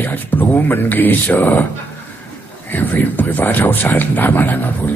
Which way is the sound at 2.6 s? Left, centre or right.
Left.